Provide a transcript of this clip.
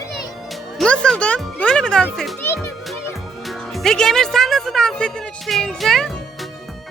Nasıldın? Böyle mi dans ettin? Peki Emir, sen nasıl dans ettin üç deyince?